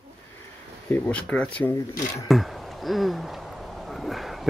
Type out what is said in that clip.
He was scratching it.